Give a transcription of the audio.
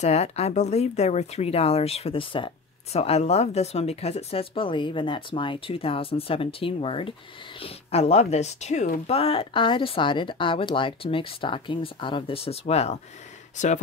Set, I believe they were $3 for the set. So I love this one because it says believe, and that's my 2017 word. I love this too, but I decided I would like to make stockings out of this as well. So if